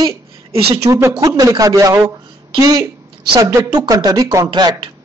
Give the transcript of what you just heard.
Institute में खुद में लिखा गया हो कि subject to contrary contract.